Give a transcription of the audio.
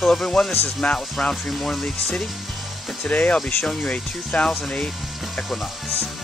Hello everyone, this is Matt with Roundtree Moore in League City, and today I'll be showing you a 2008 Equinox.